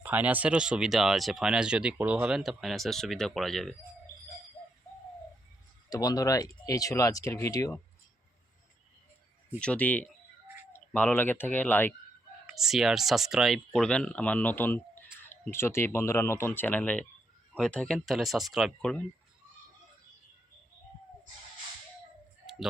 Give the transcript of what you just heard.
ফাইন্যান্সেরও সুবিধা আছে, ফাইন্যান্স যদি করবো ভাবেন তো ফাইন্যান্সের সুবিধা করা যাবে। তো বন্ধুরা, এই ছিল আজকের ভিডিও। যদি ভালো লাগে থাকে like, share, subscribe করবেন। আমার নতুন যদি বন্ধুরা নতুন চ্যানেলে হয়ে থাকেন তাহলে সাবস্ক্রাইব করবেন।